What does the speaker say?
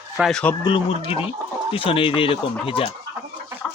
প্রায় সবগুলো মুরগিরই পিছনে এই যে এরকম ভেজা।